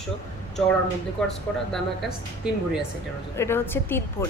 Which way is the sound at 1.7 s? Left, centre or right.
Centre.